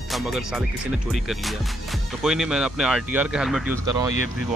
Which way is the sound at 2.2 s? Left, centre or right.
Centre.